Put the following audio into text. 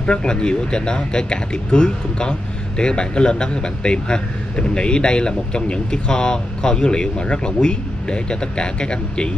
Rất là nhiều ở trên đó, kể cả thiệp cưới cũng có. Thì các bạn cứ lên đó các bạn tìm ha. Thì mình nghĩ đây là một trong những cái kho dữ liệu mà rất là quý để cho tất cả các anh chị.